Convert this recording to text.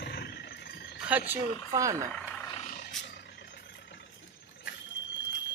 Pachupana.